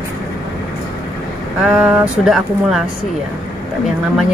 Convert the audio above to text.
Sudah akumulasi ya, yang namanya.